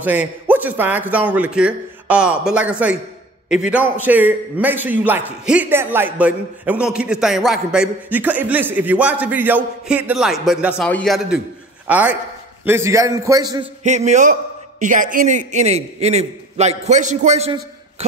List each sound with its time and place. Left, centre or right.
0.0 s a man's voice: centre
13.8 s a man's voice: right